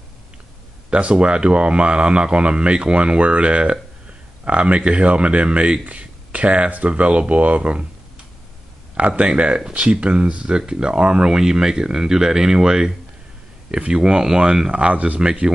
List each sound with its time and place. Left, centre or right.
0.8 s speech: right
8.9 s speech: right